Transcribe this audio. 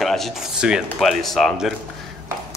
Красит в цвет палисандр.